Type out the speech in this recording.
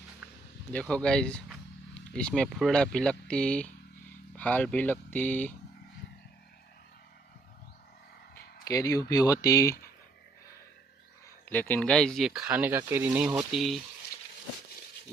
देखो गाइस, इसमें फुलड़ा भी लगती, फाल भी लगती, केरी भी होती, लेकिन गाइस ये खाने का केरी नहीं होती।